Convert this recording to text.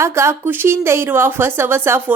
ಆಗ ಖುಷಿಯಿಂದ ಇರುವ ಹೊಸ ಹೊಸ.